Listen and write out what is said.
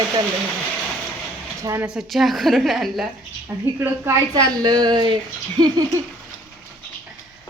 चाललंय? छान असा चहा करून आणला आणि इकडं काय चाललंय?